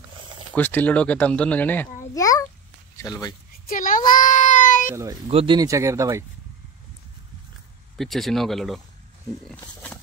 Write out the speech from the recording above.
कुश्ती लड़ो के तुम दोनों जने? आजा। चल भाई। चलो भाई। चलो भाई, गोदी नीचे गिरदा भाई, पीछे से नो लड़ो।